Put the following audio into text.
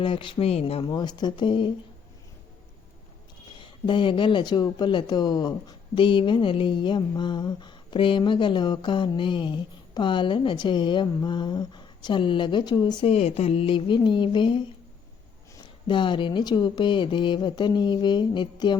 లక్ష్మీ నమోస్తుతే. దయగల చూపులతో దీవెనలియ్యమ్మ, ప్రేమగ లోకాన్నే పాలన చేయమ్మ. చల్లగా చూసే తల్లివి నీవే, దారిని చూపే దేవత నీవే, నిత్యం.